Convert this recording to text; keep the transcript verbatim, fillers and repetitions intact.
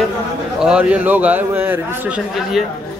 और ये लोग आए हुए हैं रजिस्ट्रेशन के लिए।